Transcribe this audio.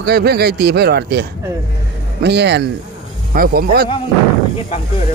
ไก่เพียงไก่ตีไฟหลอดติ เออ ไม่แย่นหอยขมโอ๊ย ว่ามึงเฮ็ดบังเกอร์